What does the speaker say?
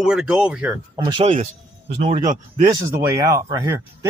Nowhere to go over here. I'm gonna show you this. There's nowhere to go. This is the way out right here.